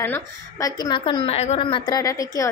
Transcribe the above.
ବାକି ମାଖନ୍ ବାଇଗଣ ମାତ୍ରାଟା ଟିକେ।